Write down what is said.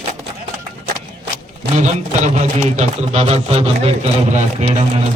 ನಿರಂತರವಾಗಿ ಡಾಕ್ಟರ್ ಬಾಬಾ ಸಾಹೇಬ್ ಅಂಬೇಡ್ಕರ್ ಅವರ ಕ್ರೀಡಾಂಗಣ.